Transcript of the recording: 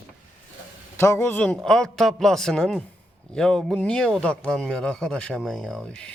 Takozun alt tablasının, ya bu niye odaklanmıyor arkadaş hemen ya? Üf.